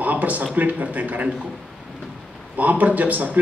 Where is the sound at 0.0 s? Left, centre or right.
Right.